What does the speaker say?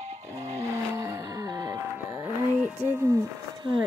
I didn't.